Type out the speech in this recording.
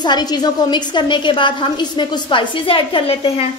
सारी चीज़ों को मिक्स करने के बाद हम इसमें कुछ स्पाइसेस ऐड कर लेते हैं।